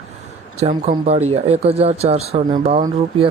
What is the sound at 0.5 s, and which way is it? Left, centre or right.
Speech, right.